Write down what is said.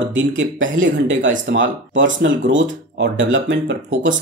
दिन के पहले घंटे का इस्तेमाल पर्सनल ग्रोथ और डेवलपमेंट पर फोकस।